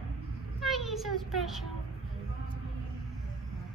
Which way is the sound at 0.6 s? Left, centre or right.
Centre.